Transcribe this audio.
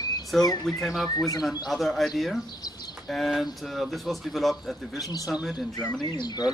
So we came up with another idea, and this was developed at the Vision Summit in Germany, in Berlin.